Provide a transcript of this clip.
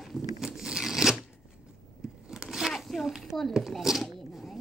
Jack, you're full of Lego, you know.